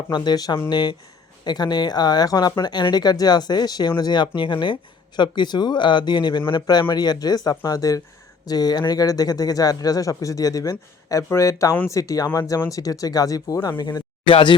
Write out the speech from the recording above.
আপনাদের সামনে এখানে এখন আপনার এনআইডি কার্ড যে আছে সেই অনুযায়ী আপনি এখানে সব কিছু দিয়ে নেবেন, মানে প্রাইমারি অ্যাড্রেস আপনাদের যে এনআইডি কার্ডে দেখে দেখে যা অ্যাড্রেস আছে সব কিছু দিয়ে দিবেন। এরপরে টাউন সিটি, আমার যেমন সিটি হচ্ছে গাজীপুর, আমি এখানে গাজীপুর।